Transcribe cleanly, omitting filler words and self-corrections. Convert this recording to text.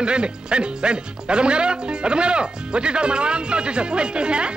రండి రండి రండి. పెద్దమ్మ గారు, పెద్దమ్మ గారు వచ్చేసారు. మన వాళ్ళంతా వచ్చేసారు. వచ్చేసారా?